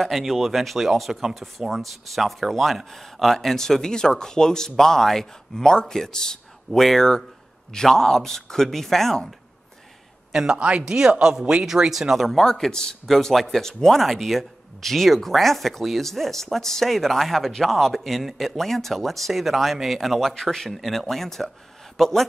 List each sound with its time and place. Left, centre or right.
0.0 s speech: centre
10.3 s speech: centre
12.3 s speech: centre